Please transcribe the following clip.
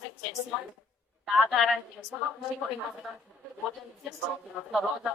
చేస్తూ, జాగారం చేస్తూ, శక్తి మొత్తం పూజలు చేస్తూ ఒక రోజు.